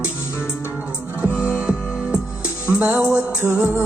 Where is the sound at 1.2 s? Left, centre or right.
Centre.